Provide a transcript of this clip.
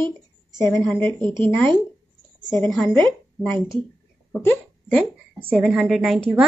789, 790. Okay, then 791.